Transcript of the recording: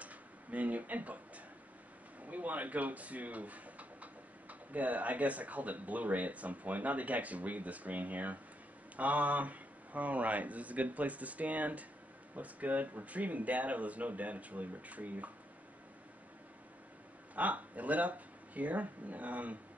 Menu input. We want to go to, yeah, I guess I called it Blu-ray at some point. Not that you can actually read the screen here. Alright, this is a good place to stand. Looks good. Retrieving data, there's no data to really retrieve. Ah, it lit up here.